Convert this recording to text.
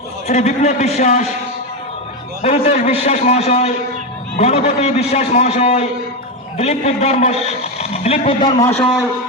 শ্রী বিপ্লব বিশ্বাস, পরিতোষ বিশ্বাস মহাশয়, গণপতি বিশ্বাস মহাশয়, দিলীপ পোদ্দার মহাশয়।